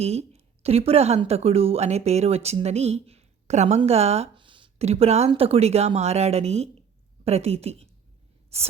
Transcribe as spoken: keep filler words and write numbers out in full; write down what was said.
త్రిపురహంతకుడు అనే పేరు వచ్చిందని, క్రమంగా త్రిపురాంతకుడిగా మారాడని ప్రతీతి.